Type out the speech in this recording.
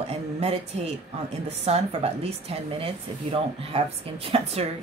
And meditate in the sun for about at least 10 minutes. If you don't have skin cancer,